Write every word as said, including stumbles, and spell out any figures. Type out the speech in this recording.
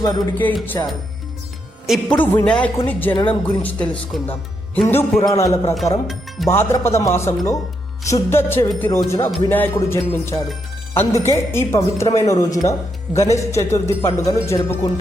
ఈశ్వరుడికే ఇచ్చారు. ఇప్పుడు వినాయకుని జననం గురించి తెలుసుకుందాం. హిందూ పురాణాల ప్రకారం భాద్రపద మాసంలో శుద్ధ చవితి రోజున వినాయకుడు జన్మించాడు. అందుకే ఈ పవిత్రమైన రోజున గణేష్ చతుర్థి పండుగను జరుపుకుంటారు.